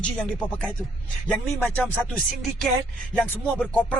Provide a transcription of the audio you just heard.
Yang mereka pakai tu. Yang ni macam satu sindiket yang semua berkooperasi.